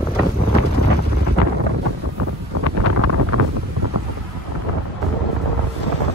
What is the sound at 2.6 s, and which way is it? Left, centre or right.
Vehicle, right.